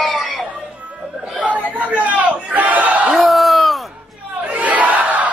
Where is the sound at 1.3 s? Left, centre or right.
Right.